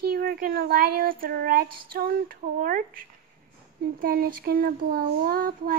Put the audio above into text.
We're gonna light it with a redstone torch, and then it's gonna blow up.